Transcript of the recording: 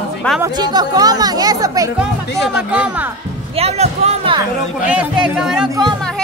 Vamos, chicos, coman eso, pe, coma, coma, coma. Diablo, coma. Camarón, coma.